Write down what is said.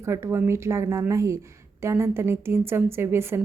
तिखट व मीठ लागणार नाही. त्यानंतर 3 चमचे बेसन.